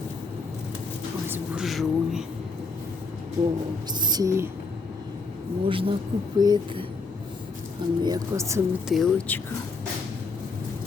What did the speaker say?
Ось боржомі. О, всі можна купити. А ну яка це бутилочка.